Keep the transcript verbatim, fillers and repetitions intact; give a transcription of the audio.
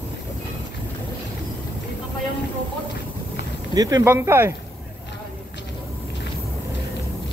Dito pa yung robot. Dito yung bangka eh.